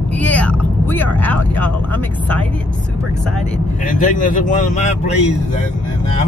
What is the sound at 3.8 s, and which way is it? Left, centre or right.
Speech, left.